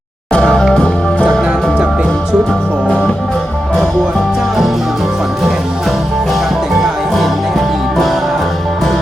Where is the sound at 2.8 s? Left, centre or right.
Centre.